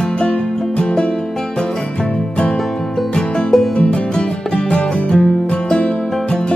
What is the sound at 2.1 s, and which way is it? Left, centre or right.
Music, left.